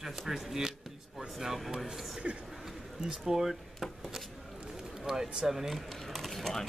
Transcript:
Jesper's esports now, boys. Esport. Alright, 70. Fine.